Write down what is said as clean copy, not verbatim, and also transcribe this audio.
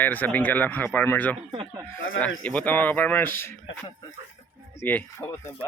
Sa Bingala mga farmers oh. Ah, ibutang mga farmers. Sige.